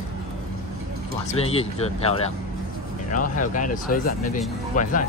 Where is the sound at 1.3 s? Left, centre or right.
Centre.